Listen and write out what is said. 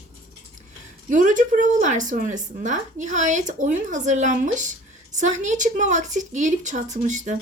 Yorucu provalar sonrasında nihayet oyun hazırlanmış, sahneye çıkma vakti gelip çatmıştı.